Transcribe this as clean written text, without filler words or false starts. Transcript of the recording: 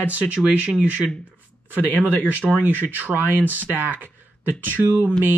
Situation, you should, for the ammo that you're storing, you should try and stack the two main.